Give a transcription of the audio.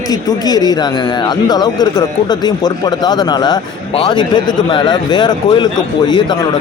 தூக்கி எறிகிறாங்கங்க. அந்த அளவுக்கு இருக்கிற கூட்டத்தையும் பொருட்படுத்தாதனால பாதி பேத்துக்கு மேலே வேற கோயிலுக்கு போய் தங்களோட